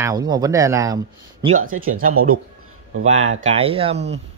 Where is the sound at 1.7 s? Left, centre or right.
Right.